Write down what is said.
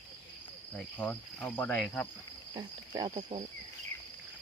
ได้คอนเอาบ่ได้ครับ อ่ะไปเอาตะพน